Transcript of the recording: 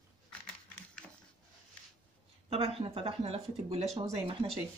طبعا إحنا فتحنا لفه الجلاش اهو زي ما إحنا شايفين.